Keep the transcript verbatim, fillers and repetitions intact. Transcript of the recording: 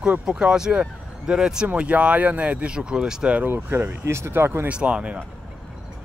Koja pokazuje da recimo jaja ne dižu holesterol u krvi, isto tako ni slanina.